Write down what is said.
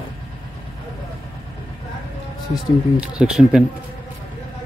16 pin. 16 pin.